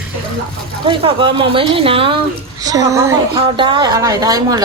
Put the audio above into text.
เฮ้ยเขาก็มองไม่เห็นนะ ใช่ เขาก็ของเข้าได้อะไรได้หมด.